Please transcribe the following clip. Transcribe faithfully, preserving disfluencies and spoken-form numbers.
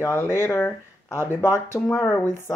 Y'all later. I'll be back tomorrow with some.